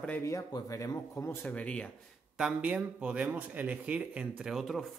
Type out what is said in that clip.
Previa, pues veremos cómo se vería. También podemos elegir entre otros.